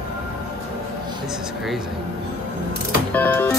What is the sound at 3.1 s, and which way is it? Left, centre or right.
Music, centre.